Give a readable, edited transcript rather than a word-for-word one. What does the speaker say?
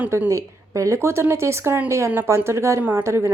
ఉంటుంది. పెళ్లి కూతుర్ని తీసుకురండి అన్న పంతులు గారి మాటలు.